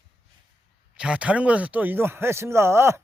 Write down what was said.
자, 다른 곳에서 또 이동하겠습니다.